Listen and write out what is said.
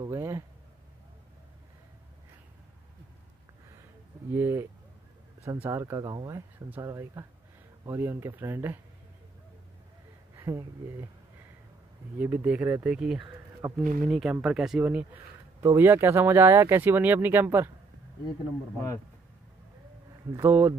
हो गए हैं। ये संसार का गांव है, संसार भाई का, और ये उनके फ्रेंड है। ये भी देख रहे थे कि अपनी मिनी कैंपर कैसी बनी। तो भैया कैसा मज़ा आया, कैसी बनी अपनी कैंपर? एक नंबर भाई। तो।